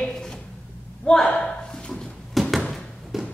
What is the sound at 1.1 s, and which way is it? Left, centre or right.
Speech, centre.